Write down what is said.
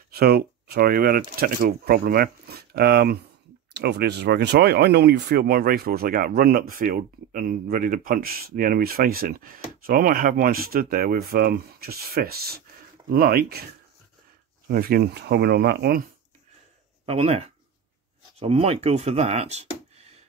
So, sorry, we had a technical problem there. Hopefully this is working. So I normally field my Wraithlords like that, running up the field and ready to punch the enemy's face in. So I might have mine stood there with just fists. Like, I don't know if you can home in on that one. That one there. So I might go for that.